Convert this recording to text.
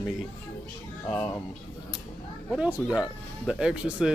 Me. What else we got? The Exorcist.